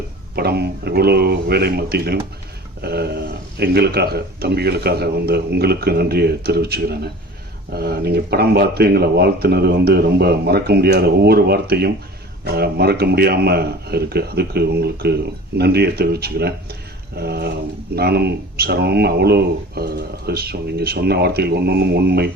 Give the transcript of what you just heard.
படம் இவ்வளோ வேலை மத்தியிலும் எங்களுக்காக, தம்பிகளுக்காக வந்த உங்களுக்கு நன்றியை தெரிவிச்சுக்கிறேன். நீங்கள் படம் பார்த்து எங்களை வாழ்த்துனது வந்து ரொம்ப மறக்க முடியாத, ஒவ்வொரு வார்த்தையும் மறக்க முடியாமல் இருக்குது. அதுக்கு உங்களுக்கு நன்றியை தெரிவிச்சுக்கிறேன். நானும் சரவணனும் அவ்வளோ ரசிச்சோம். நீங்கள் சொன்ன வார்த்தைகள் ஒன்று ஒன்றும் உண்மை.